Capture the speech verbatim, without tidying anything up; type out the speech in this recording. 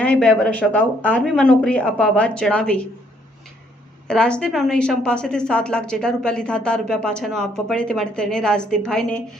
બે વર્ષ અગાઉ આર્મીમાં નોકરી અપાવવા જણાવી રાજદીપ નામના ઈસમ પાસેથી સાત લાખ જેટલા રૂપિયા લીધા હતા. રૂપિયા પાછા ન આપવા પડે તે માટે તેણે રાજદીપભાઈને.